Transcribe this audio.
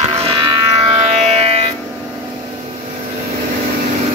(no speech)